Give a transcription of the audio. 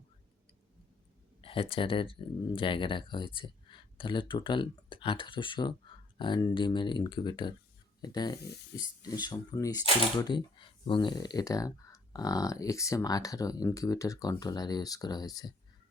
হ্যাচারের জায়গা রাখা হয়েছে। তাহলে টোটাল 1800 ডিমের ইনকিউবেটর। এটা সম্পূর্ণ স্টিল বডি এবং এটা XM18 incubator controller use করা হয়েছে।